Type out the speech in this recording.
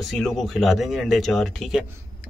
असीलों को खिला देंगे अंडे 4, ठीक है।